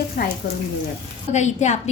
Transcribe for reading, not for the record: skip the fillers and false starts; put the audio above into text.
Fry करून घेऊयात. बघा, इथे आपली.